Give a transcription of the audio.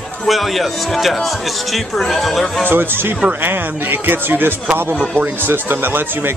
Well, yes, it does. It's cheaper to deliver. So it's cheaper and it gets you this problem reporting system that lets you make